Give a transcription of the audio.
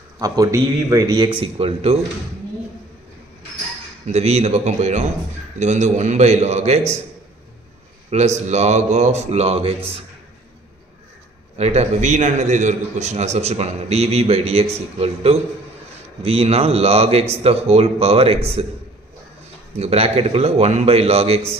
அப்போது dv by dx equal to, இந்த v இந்த பக்கம் போயிடும். இது வந்து 1 by log x plus log of log x, ரைட்டா? இப்போ வீனா என்னது? இது வரைக்கும் கொஸ்டின், அதை சப்ஸ்டியூட் பண்ணுங்க. Dv by dx equal to Veena log x the whole power x, இங்கே ப்ராக்கெட்டுக்குள்ளே 1 by log x.